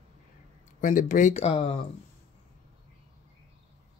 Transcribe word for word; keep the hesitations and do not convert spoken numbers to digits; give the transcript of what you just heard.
When the brake, uh,